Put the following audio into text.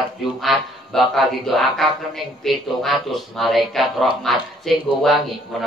Jumat bakal didoakan ning 700 malaikat rahmat sing wangi.